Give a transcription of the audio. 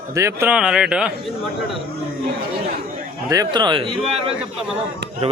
ఎంత చెప్తున్నావు నా రేటు? ఎంత చెప్తున్నావు ఇది? 26,000 చెప్తాం మనం.